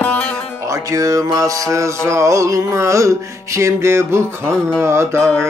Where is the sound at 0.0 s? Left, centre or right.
Centre.